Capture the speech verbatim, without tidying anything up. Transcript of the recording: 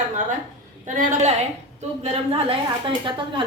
करणार आहे. तर या डब्याला आहे, तूप गरम झालंय, आता ह्याच्यातच घाल.